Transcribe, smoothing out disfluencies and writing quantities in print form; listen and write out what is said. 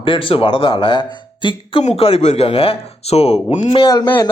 Updates வரதால திக்கு முக்காடி போயிருக்காங்க. So உண்மையாலுமே என்ன